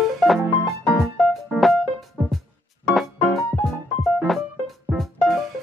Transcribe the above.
(no speech)